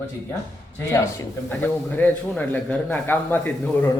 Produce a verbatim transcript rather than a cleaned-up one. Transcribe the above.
પછી ત્યાં જઈ આવશું. કેમ કે આજે હું ઘરે છું ને એટલે ઘરના કામમાંથી જ નવરો.